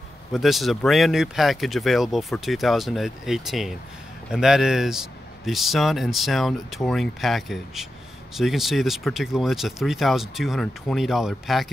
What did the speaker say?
But this is a brand new package available for 2018, and that is the Sun and Sound Touring Package. So you can see this particular one, it's a $3,220 package.